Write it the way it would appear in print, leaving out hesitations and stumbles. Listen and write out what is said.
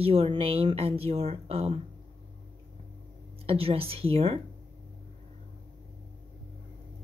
Your name and your address here.